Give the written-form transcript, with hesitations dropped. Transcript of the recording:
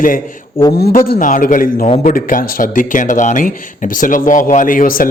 9 നാളുകളിൽ നോമ്പെടുക്കാൻ ശ്രദ്ധിക്കേണ്ടതാണ്. നബി സല്ലല്ലാഹു അലൈഹി വസല്ലം.